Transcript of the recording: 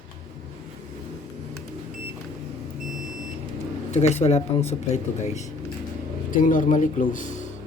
Ito guys, wala pang supply to guys. Ito yung normally close.